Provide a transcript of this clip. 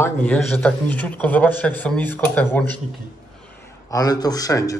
Manię, że tak niziutko, zobaczcie, jak są nisko te włączniki. Ale to wszędzie.